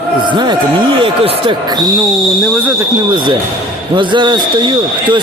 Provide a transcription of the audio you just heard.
Знаєте, мені якось так, ну, не везе, так не везе. Ну, от зараз стою, хтось.